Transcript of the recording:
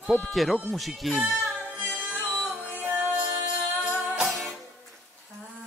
Pop και rock μουσική.